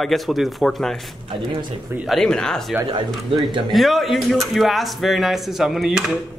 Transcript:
I guess we'll do the fork knife. I didn't even say please. I didn't even ask you. I literally demanded. You know, you asked very nicely, so I'm going to use it.